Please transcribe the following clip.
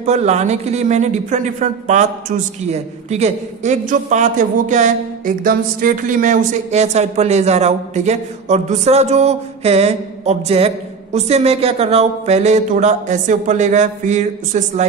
पर लाने के लिए मैंने different different path choose की है, ठीक है। एक जो पाथ है वो क्या है, एकदम स्ट्रेटली मैं उसे एच हाइट पर ले जा रहा हूँ, ठीक है। और दूसरा जो है ऑब्जेक्ट उसे मैं क्या कर रहा हूँ, पहले थोड़ा ऐसे ऊपर ले गया, फिर उसे स्लाइड।